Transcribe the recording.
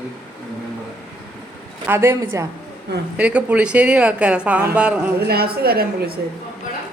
അതെ അമ്മിച്ചാ, ഇവരൊക്കെ പുളിശ്ശേരി ആൾക്കാരാ. സാമ്പാർ. അത് ലാസ്റ്റ് തരാം പുളിശ്ശേരി.